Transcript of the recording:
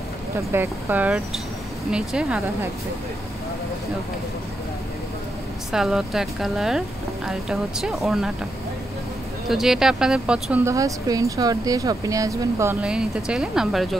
এটা back part, নিচে হাতা থাকবে। ওকে, সালোয়ারটা এক কালার, আর এটা হচ্ছে ওড়নাটা। তো যেটা আপনাদের পছন্দ হয় স্ক্রিনশট দিয়ে শপে নিয়ে আসবেন বা অনলাইনে নিতে চাইলে নাম্বারে যোগাযোগ।